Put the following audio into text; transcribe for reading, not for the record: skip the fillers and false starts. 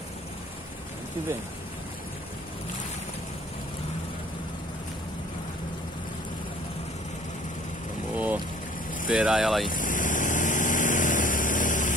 Vem que vem. Vamos esperar ela aí.